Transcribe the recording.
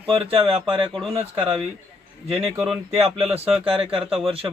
परच्या व्यापाऱ्याकडूनच करावी, जेणेकरून ते आपल्याला सहकार्य करता वर्ष.